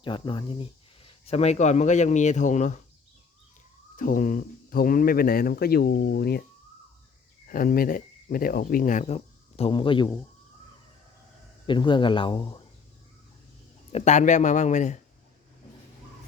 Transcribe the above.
จอดนอนที่นี่ สมัยก่อนมันก็ยังมีไอ้ธงเนาะ ธงมันไม่ไปไหนนะมันก็อยู่เนี่ย มันไม่ได้ออกวิ่งงานก็ธงมันก็อยู่ เป็นเพื่อนกับเรา แล้วตาลแวะมาบ้างไหมเนี่ย?